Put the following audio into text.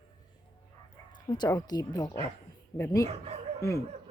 เราจะเอากลีบดอกออกแบบนี้